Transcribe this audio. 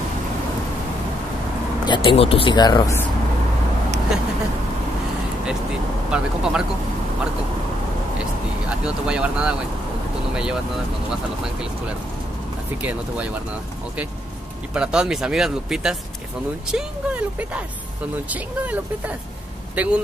Ya tengo tus cigarros. Para mi compa Marco, a ti no te voy a llevar nada, güey, porque tú no me llevas nada cuando vas a Los Ángeles, culero. Así que no te voy a llevar nada, ¿ok? Y para todas mis amigas Lupitas, que son un chingo de Lupitas, son un chingo de Lupitas. Tengo un